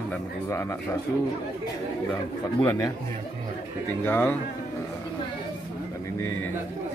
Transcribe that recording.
Dan kebetulan anak satu udah 4 bulan ya, ditinggal. Dan ini.